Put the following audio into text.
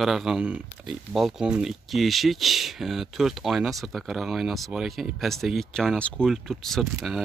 Qaragan balkon ikki eshik, 4 oyna, sirtga qaragan oynasi bor ekan. Pastdagi ikki oynasi qo'yilib turibdi, sirt.